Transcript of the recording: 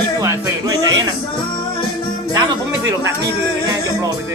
คือว่าซื้อด้วยใจนะ ถามว่าผมไม่ซื้อหรอกตัดนี่คือเนี่ยยกล้อไปซื้อ